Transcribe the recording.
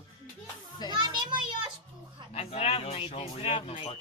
No, nemoj još puhat. A zravnajte, zravnajte.